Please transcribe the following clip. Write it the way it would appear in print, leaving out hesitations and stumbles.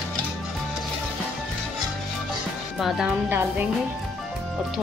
बादाम डाल देंगे और।